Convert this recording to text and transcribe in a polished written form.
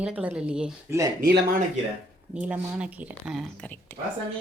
நீல கலர்ல இல்லையே. இல்ல, நீளமான கீரை. நீளமான கீரை. ஆ, கரெக்ட். வாசாமி.